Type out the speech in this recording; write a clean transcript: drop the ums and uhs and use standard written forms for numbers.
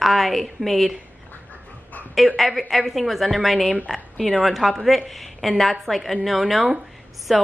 I made, everything was under my name, you know, on top of it, and that's like a no-no. So